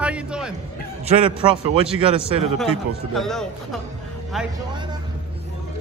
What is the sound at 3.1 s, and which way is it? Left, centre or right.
Speech, centre.